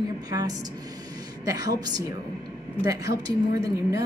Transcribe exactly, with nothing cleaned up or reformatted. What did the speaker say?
your past that helps you, that helped you more than you know.